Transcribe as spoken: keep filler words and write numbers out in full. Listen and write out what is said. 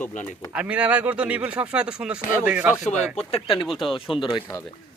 Nipple. আর মিনা ভাই তো nipple সবসময় তো সুন্দর সুন্দর দেখে সবসময় প্রত্যেকটা নিপুল তো সুন্দর হইতে হবে।